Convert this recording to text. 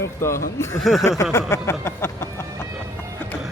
Yok daha.